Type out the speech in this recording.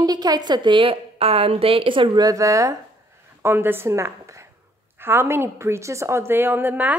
Indicates that there is a river on this map. How many bridges are there on the map?